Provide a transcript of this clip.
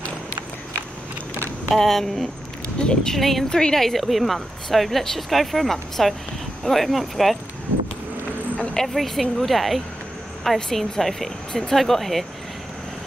Literally in 3 days it'll be a month, so let's just go for a month. So I got here a month ago, and every single day I've seen Sophie since I got here.